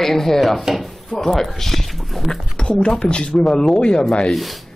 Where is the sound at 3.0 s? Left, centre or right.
Left.